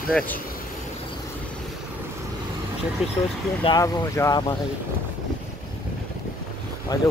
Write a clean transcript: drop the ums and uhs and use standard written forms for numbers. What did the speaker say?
Tinha pessoas que andavam já, mas eu